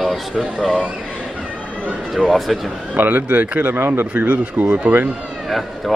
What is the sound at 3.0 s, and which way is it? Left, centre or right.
Speech, right.